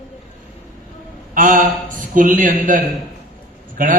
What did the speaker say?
આ સ્કૂલની અંદર ઘણા.